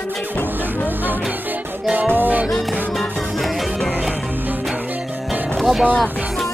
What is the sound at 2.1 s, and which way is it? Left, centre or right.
Music, right.